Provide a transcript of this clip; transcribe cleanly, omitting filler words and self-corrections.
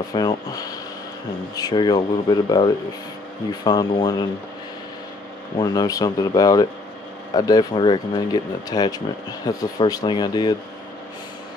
Fount and show y'all a little bit about it. If you find one and want to know something about it, I definitely recommend getting an attachment. That's the first thing I did.